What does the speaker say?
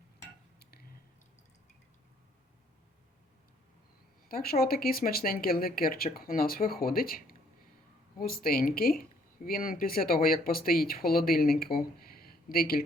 Так що отакий смачненький ликерчик у нас виходить. Густенький. Він після того, як постоїть в холодильнику декілька